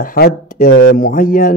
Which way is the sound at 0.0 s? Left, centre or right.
Left.